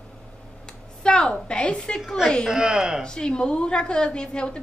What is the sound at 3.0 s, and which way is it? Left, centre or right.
A woman's voice, centre.